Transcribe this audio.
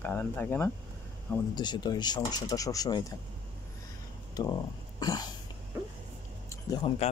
Current থাকে না, আমাদের দেশে তো এই সমস্যাটা সবসময়ই থাকে। তো যখন।